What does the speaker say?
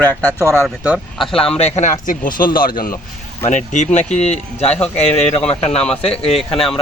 একটা চড়ার ভেতর। আসলে আমরা এখানে আসছি গোসল দেওয়ার জন্য, মানে ডিপ নাকি যাই হোক এরকম একটা নাম আছে। এখানে আমরা।